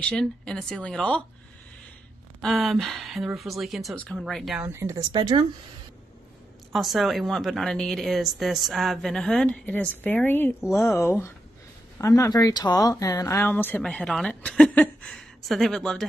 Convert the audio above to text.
In the ceiling at all. And the roof was leaking, so it was coming right down into this bedroom. Also, a want but not a need is this Ventahood. It is very low. I'm not very tall, and I almost hit my head on it. So they would love to